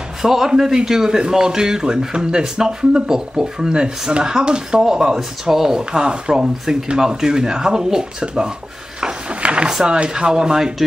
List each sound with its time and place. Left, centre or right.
0.2 s a man's voice: centre
9.4 s a sound: right
9.7 s speech: centre